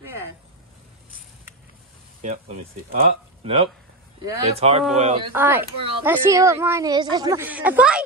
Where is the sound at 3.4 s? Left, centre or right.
Centre.